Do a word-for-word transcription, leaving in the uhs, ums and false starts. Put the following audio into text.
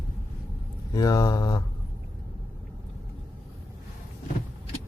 이야.